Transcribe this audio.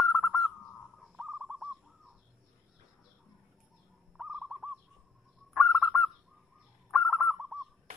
(no speech)